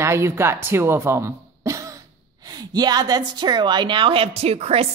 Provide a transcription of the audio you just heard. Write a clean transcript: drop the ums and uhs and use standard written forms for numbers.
Now you've got two of them. Yeah, that's true. I now have two Chris.